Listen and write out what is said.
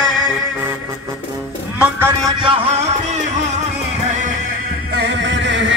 मगर जहाँ भी होती है ऐ मेरे।